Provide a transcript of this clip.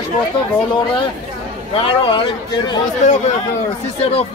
Սպորտը բոլորը Կարո արի կերպ Սիսեռով։